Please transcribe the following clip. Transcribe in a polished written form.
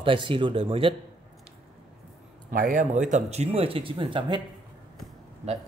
Type C luôn, đời mới nhất. Máy mới tầm 90 trên 90% hết. Đấy.